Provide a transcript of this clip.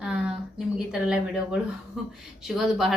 ನಿಮ್ಗೆ ಈ ಥರ ಎಲ್ಲ ವಿಡಿಯೋಗಳು ಸಿಗೋದು ಬಹಳ.